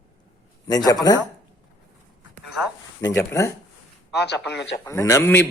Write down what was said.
నేను చెప్పనా? సార్? నేను చెప్పనా? చెప్పండి, మీరు చెప్పండి. నమ్మి.